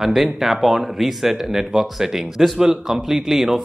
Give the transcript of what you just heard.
And then tap on reset network settings. This will completely,